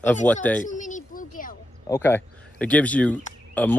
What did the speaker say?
Of what they... Too many bluegill. Okay. It gives you a